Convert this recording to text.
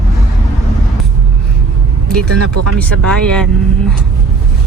Dito na po kami sa bayan.